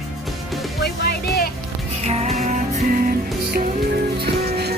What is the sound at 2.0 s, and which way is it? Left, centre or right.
Music, right.